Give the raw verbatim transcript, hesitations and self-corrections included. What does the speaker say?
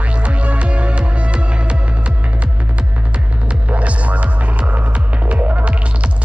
(no speech)